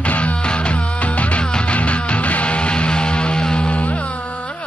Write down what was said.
(no speech)